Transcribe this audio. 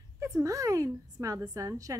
It's mine, smiled the sun, shining.